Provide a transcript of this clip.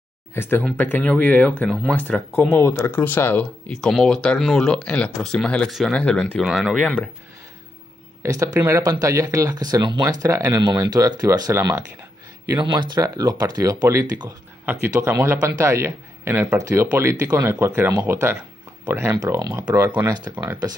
Este es un pequeño video que nos muestra cómo votar cruzado y cómo votar nulo en las próximas elecciones del 21 de noviembre. Esta primera pantalla es la que se nos muestra en el momento de activarse la máquina y nos muestra los partidos políticos. Aquí tocamos la pantalla en el partido político en el cual queramos votar. Por ejemplo, vamos a probar con este, con el PC.